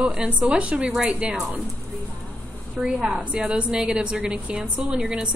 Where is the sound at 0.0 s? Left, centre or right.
Centre.